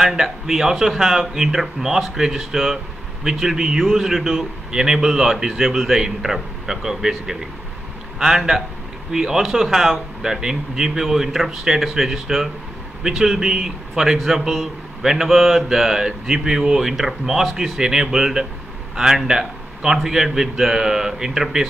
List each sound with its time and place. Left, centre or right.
0.0 s a man's voice: centre